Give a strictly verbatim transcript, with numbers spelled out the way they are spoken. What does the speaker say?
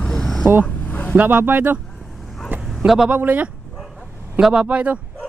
Oh, nggak apa-apa itu. Nggak apa-apa bulenya. Nggak apa-apa itu.